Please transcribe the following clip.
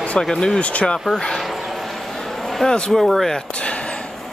It's like a news chopper. That's where we're at.